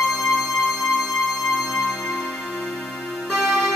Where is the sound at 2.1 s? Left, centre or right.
Centre.